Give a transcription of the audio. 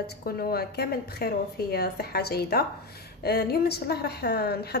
تكونوا كامل بخير وفي صحة جيدة. اليوم ان شاء الله راح نحضر.